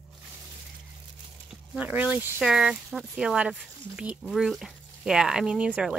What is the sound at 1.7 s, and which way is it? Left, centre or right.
Speech, centre.